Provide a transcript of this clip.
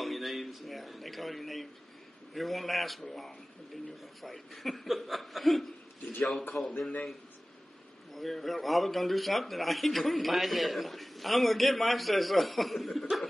You names. Yeah, they call you names. It won't last for long, but then you're gonna fight. Did y'all call them names? Well, I was gonna do something. I ain't gonna. I did. I'm gonna get my say so.